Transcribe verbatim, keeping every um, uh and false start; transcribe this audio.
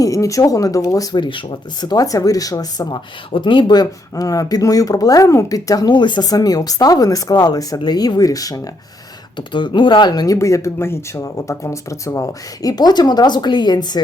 Нічого не довелось вирішувати. Ситуація вирішилась сама. От ніби м, під мою проблему підтягнулися самі обставини, склалися для її вирішення. Тобто, ну реально, ніби я підмагічила, отак воно спрацювало. І потім одразу клієнтці.